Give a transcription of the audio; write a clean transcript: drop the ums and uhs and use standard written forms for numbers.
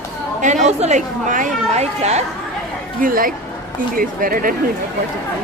And also like my class, we like English better than Portuguese.